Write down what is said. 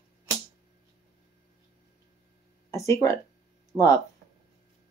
A secret love.